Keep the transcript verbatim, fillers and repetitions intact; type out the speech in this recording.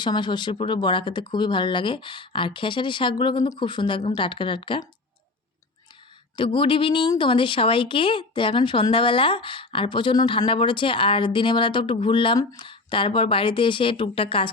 সময় সর্ষের পুরো বড়া খেতে খুবই ভালো লাগে। আর খেসারি শাকগুলো কিন্তু খুব সুন্দর, একদম টাটকা টাটকা। তো গুড ইভিনিং তোমাদের সবাইকে। তো এখন সন্ধ্যাবেলা আর প্রচণ্ড ঠান্ডা পড়েছে, আর দিনের বেলা তো একটু ঘুরলাম, তারপর বাড়িতে এসে টুকটাক কাজ।